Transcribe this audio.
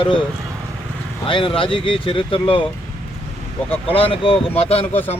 ఆయన రాజకీయ చరిత్రలో ఒక కులానికో ఒక మతానికో.